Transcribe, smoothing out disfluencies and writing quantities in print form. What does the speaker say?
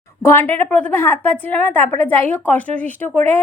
ঘন্টাটা প্রথমে হাত পাচ্ছিলাম না, তারপরে যাই হোক কষ্ট সৃষ্ট করে।